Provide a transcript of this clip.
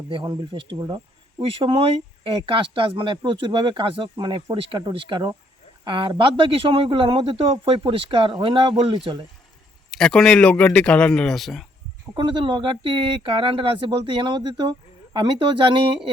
Hornbill ফেস্টিভ্যালটা ওই সময় কাজ টাজ মানে প্রচুরভাবে কাজ হোক, মানে পরিষ্কার টরিষ্কার হোক। আর বাদ বাকি সময়গুলোর মধ্যে তো পরিষ্কার হয় না বললেই চলে। এখন এই লোকঘাটটি কার আন্ডারে আছে? ওখানে তো লগারটি কার আন্ডার আছে বলতে এর মধ্যে তো আমি তো জানি।